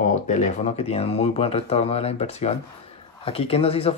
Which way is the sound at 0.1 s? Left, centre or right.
Centre.